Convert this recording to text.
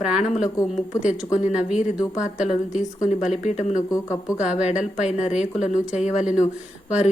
ప్రాణములకు ముప్పు తెచ్చుకొనిన వీరి ధూపార్తులను తీసుకుని బలిపీఠమునకు కప్పుగా వెడల్పైన రేకులను చేయవలెను. వారు.